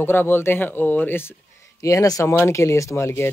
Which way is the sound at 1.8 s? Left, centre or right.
Left.